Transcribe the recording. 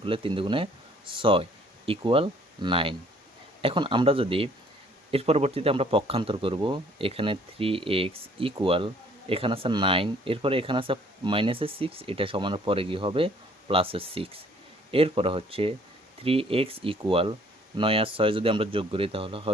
করলে 3 দুগুণে 6 ইকুয়াল 9। এখন আমরা যদি এর পরবর্তীতে আমরা পক্ষান্তর করব, এখানে 3x equal এখানে আছে 9, এরপরে এখানে আছে মাইনাসের 6, এটা সমানের পরে গিয়ে হবে প্লাসের 6। এরপরে হচ্ছে 3x equal 9 আর 6 যদি আমরা যোগ করি তাহলে হয়।